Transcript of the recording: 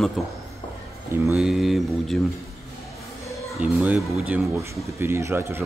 И мы будем, в общем-то, переезжать уже.